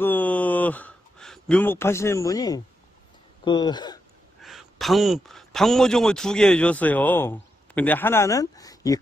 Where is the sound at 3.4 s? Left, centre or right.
Centre.